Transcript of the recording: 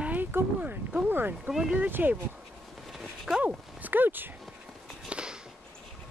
Hey, go on, go on, go under the table. Go, scooch.